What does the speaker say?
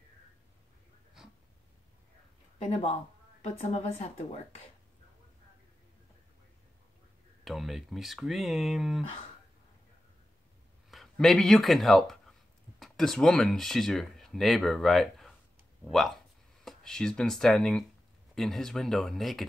Been a ball, but some of us have to work. Don't make me scream. Maybe you can help. This woman, she's your neighbor, right? Well, she's been standing in his window naked.